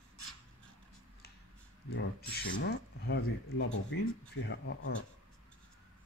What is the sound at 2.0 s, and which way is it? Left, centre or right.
Speech, left.